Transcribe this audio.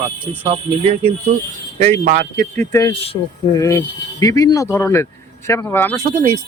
পাচ্ছি। সব মিলিয়ে কিন্তু এই মার্কেটটিতে বিভিন্ন ধরনের সেবা পাওয়া। আমরা শুধু।